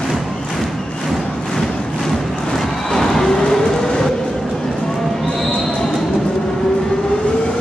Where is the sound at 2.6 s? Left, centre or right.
Centre.